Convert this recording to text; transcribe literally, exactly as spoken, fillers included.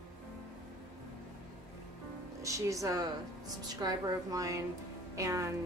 She's a subscriber of mine, and